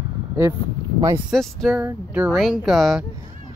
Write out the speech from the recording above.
If my sister Darinka